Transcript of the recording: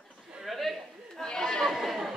We ready? Yeah.